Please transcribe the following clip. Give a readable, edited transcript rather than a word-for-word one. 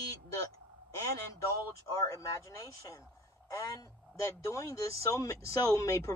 And indulge our imagination, and that doing this so may